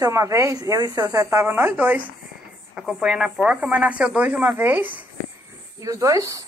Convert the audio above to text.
Uma vez, eu e o seu Zé tava nós dois acompanhando a porca, mas nasceu dois de uma vez. E os dois.